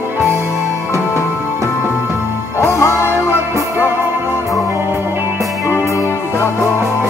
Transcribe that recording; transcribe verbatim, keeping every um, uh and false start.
お前は心のふるさと。